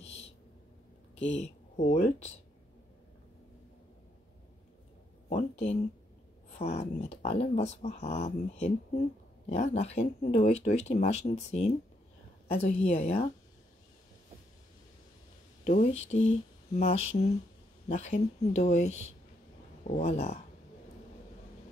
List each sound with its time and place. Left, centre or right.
1.3 s speech: left
5.3 s speech: left
15.6 s speech: left